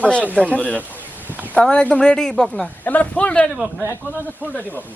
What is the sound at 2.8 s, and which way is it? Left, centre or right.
Speech, left.